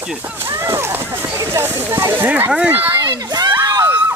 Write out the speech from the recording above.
It. Here, hurry.